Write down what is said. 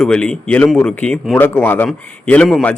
வலி, எலும்புருக்கி, முடக்குவாதம், எலும்பு.